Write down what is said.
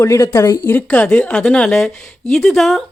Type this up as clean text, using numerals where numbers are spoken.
கொள்ளிடத்தடை இருக்காது. அதனால் இதுதான்.